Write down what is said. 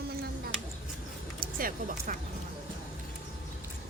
มันดำ แซ่บก็บักฝัก